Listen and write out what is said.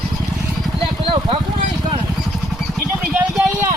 એટલે પેલા ઉભા કોણ અહીં કણ? એ તો બીજા બીજા યાર.